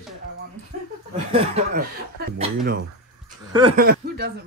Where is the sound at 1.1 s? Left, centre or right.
Centre.